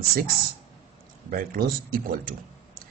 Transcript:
6 bracket close equal to.